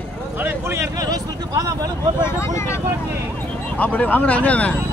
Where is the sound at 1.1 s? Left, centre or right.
Right.